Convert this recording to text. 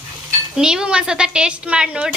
ನೀವು ಒಂದ್ಸತ ಟೇಸ್ಟ್ ಮಾಡಿ ನೋಡ್ರಿ.